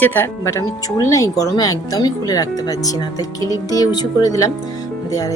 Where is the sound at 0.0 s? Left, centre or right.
Centre.